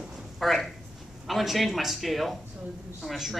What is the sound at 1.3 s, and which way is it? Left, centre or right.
A man's voice, centre.